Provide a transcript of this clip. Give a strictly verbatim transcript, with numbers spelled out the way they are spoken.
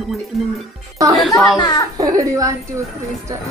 കൂടി, ഒന്നും കൂടി. Ready, one two three start.